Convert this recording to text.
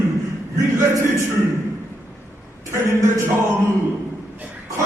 Millet için teninde canı.